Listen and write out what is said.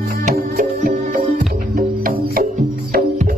(no speech)